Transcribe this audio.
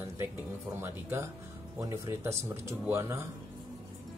Teknik Informatika Universitas Mercu Buana.